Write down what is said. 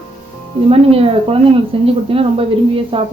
இது மாதிரி நீங்கள் குழந்தைங்களுக்கு செஞ்சு கொடுத்தீங்கன்னா ரொம்ப விரும்பியே சாப்பிடுவாங்க.